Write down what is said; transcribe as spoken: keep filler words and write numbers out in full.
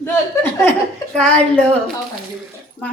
काढलं.